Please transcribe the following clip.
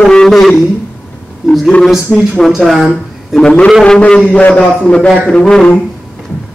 Old lady, he was giving a speech one time, and the little old lady yelled out from the back of the room,